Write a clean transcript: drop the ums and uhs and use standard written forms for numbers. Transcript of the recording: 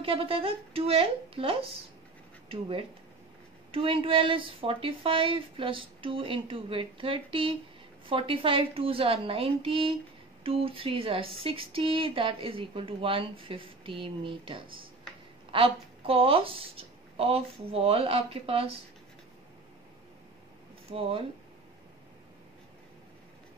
क्या बताया था? 2L plus 2 width. 2 into L is 45 plus 2 into width 30. 45 twos are 90, 2 threes are 60, that is equal to 150 meters. अब cost of wall आपके पास, wall.